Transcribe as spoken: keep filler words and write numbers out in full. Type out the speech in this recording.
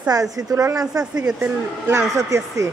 Si tú lo lanzas así, yo te lanzo a ti así.